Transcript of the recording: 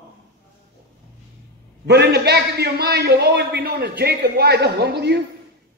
But in the back of your mind, you'll always be known as Jacob. Why? They'll humble you.